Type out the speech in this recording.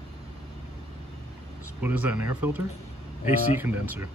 What is that, an air filter? AC condenser.